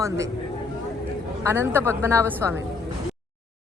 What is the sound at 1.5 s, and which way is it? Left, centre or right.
Speech, centre.